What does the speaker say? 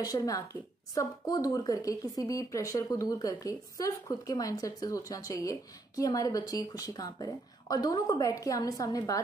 Pressure में आके सबको दूर करके, किसी भी प्रेशर को दूर करके सिर्फ खुद के माइंडसेट से सोचना चाहिए कि हमारे बच्चे की खुशी कहाँ पर है, और दोनों को बैठ के आमने सामने बात।